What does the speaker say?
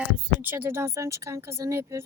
Sarı çadırdan sonra çıkan kazanı yapıyoruz.